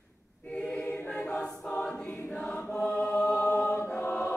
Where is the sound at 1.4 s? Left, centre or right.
Centre.